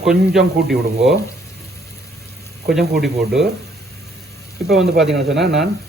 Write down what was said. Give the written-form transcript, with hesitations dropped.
கொஞ்சம் கூட்டி விடுங்கோ. கொஞ்சம் கூட்டி போட்டு இப்போ வந்து பார்த்தீங்கன்னு சொன்னால் நான்